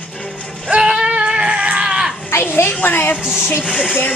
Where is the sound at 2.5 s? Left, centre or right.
Left.